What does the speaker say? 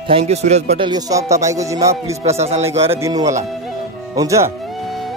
Thank you Suraj Patel. यो सब तपाईँको जिम्मा, पुलिस प्रशासनलाई गएर दिनु होला, हुन्छ?